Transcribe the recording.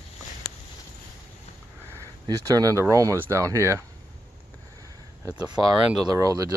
These turn into Romas down here. At the far end of the road, they're